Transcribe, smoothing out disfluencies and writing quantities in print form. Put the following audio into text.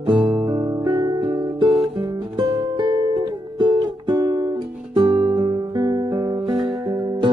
(no speech)